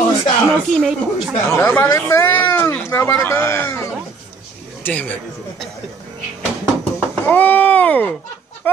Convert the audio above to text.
Smoky maple. Nobody move! Nobody move! Damn it. Oh!